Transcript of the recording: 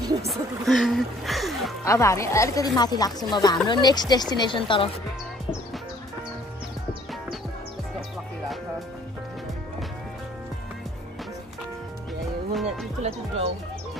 अब हामी अलिकति माथि लाग्छौँ, अब हाम्रो नेक्स्ट डेस्टिनेसन तर्फ। It's not fluffy like her. Yeah, you have to let it go.